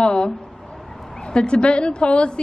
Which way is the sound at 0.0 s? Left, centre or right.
Left.